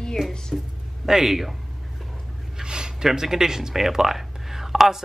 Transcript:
Years. There you go. Terms and conditions may apply. Awesome.